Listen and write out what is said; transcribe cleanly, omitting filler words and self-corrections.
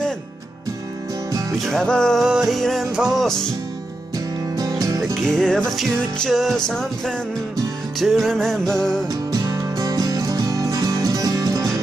We traveled here in force to give the future something to remember.